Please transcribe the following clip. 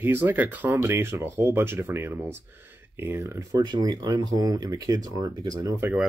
He's like a combination of a whole bunch of different animals. And unfortunately, I'm home and the kids aren't, because I know if I go out